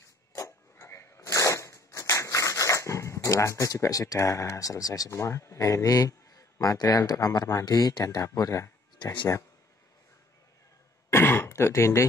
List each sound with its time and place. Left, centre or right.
0.3 s a sound: left
5.2 s speech: left
9.0 s speech: left
11.1 s throat clearing: left